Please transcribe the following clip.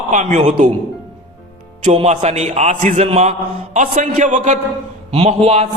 પામ્યું હતું. ચોમાસાની આ સિઝનમાં અસંખ્ય વખત મહુવા.